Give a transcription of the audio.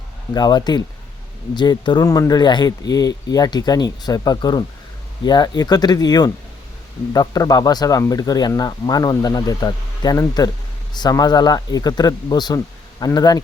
गावातील जे तरुण मंडळी आहेत हे या ठिकाणी स्वयंपाक करून या एकत्रित येऊन डॉक्टर बाबासाहेब आंबेडकर यांना मानवंदना देतात. त्यानंतर समाजाला एकत्रित बसून अन्नदान.